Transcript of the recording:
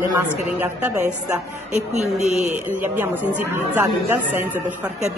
Le maschere in cartapesta e quindi li abbiamo sensibilizzati in tal senso per far capire.